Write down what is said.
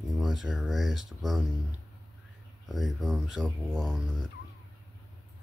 He wants to harass the bunny, so he found himself a walnut.